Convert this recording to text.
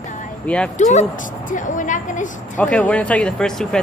We have two. We're not gonna. Okay, we're gonna tell you the first two pets.